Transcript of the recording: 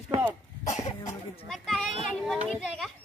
लगता है यहीं पर गिर जाएगा।